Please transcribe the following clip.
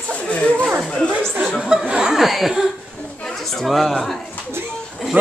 Why? But just tell me why.